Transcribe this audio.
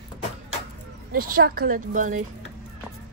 The chocolate bunny.